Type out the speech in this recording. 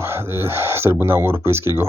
Trybunału Europejskiego.